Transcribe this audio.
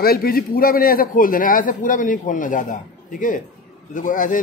अब LPG पूरा भी नहीं ऐसे खोल देना, ऐसे पूरा भी नहीं खोलना ज़्यादा, ठीक है। तो देखो ऐसे।